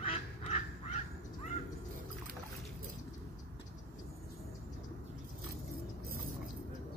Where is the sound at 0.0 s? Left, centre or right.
Left.